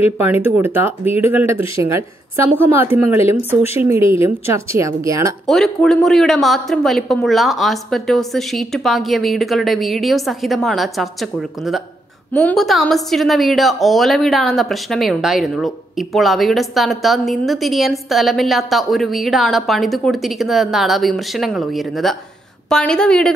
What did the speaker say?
പണിതുകൊടുത്ത വീടുകളുടെ ദൃശ്യങ്ങൾ സമൂഹമാധ്യമങ്ങളിലും സോഷ്യൽ മീഡിയയിലും ചർച്ചയാവുകയാണ്. ഒരു കുളിമുറിയുടെ മാത്രം വലിപ്പമുള്ള ആസ്ബറ്റോസ് ഷീറ്റ് പാകിയ വീടുകളുടെ വീഡിയോ സഹിതമാണ് ചർച്ച കൊഴുക്കുന്നത്. മുമ്പ് താമസിച്ചിരുന്ന വീട് ഓല വീടാണെന്ന പ്രശ്നമേ ഉണ്ടായിരുന്നുള്ളൂ. ഇപ്പോൾ അവയുടെ സ്ഥാനത്ത് നിന്ന് തിരിയാൻ സ്ഥലമില്ലാത്ത ഒരു വീടാണ് പണിതു കൊടുത്തിരിക്കുന്നതെന്നാണ് വിമർശനങ്ങൾ ഉയരുന്നത്. പണിത വീടുകൾ.